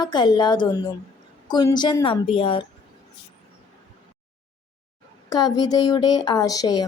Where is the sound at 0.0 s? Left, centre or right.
Centre.